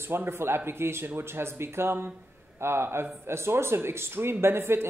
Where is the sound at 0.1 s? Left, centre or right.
Right.